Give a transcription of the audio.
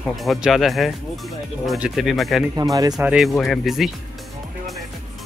वो बहुत ज़्यादा है और जितने भी मैकेनिक हैं हमारे सारे वो हैं बिज़ी।